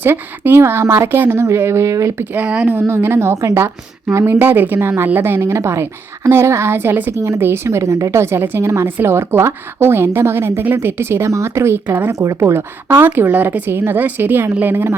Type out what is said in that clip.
നീ മറയ്ക്കാനൊന്നും വെളുപ്പിക്കാനൊന്നും ഇങ്ങനെ നോക്കണ്ട, മിണ്ടാതിരിക്കുന്ന നല്ലത് എന്നിങ്ങനെ പറയും. അന്നേരം ചെലച്ചയ്ക്ക് ഇങ്ങനെ ദേഷ്യം വരുന്നുണ്ട് കേട്ടോ. ചെലച്ച ഇങ്ങനെ മനസ്സിൽ ഓർക്കുക, ഓ എന്റെ മകൻ എന്തെങ്കിലും തെറ്റ് ചെയ്താൽ മാത്രമേ ഈ കിളവനെ കുഴപ്പമുള്ളൂ, ബാക്കിയുള്ളവരൊക്കെ ചെയ്യുന്നത് ശരിയാണല്ലേ എന്നിങ്ങനെ.